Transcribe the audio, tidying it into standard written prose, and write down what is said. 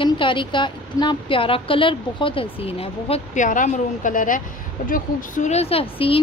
चिकनकारी का इतना प्यारा कलर, बहुत हसीन है, बहुत प्यारा मरून कलर है और जो खूबसूरत सा हसीन।